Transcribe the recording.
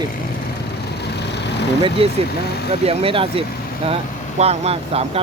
สูงเมตร20นะฮะระเบียงเมตร50นะฮะกว้างมาก3